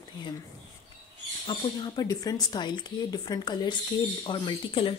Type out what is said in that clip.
हैं। आपको यहाँ पर डिफरेंट स्टाइल के, डिफरेंट कलर्स के और मल्टी कलर।